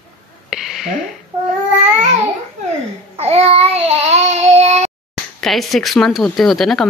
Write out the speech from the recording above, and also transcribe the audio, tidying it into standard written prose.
Guys 6 month होते होते ना।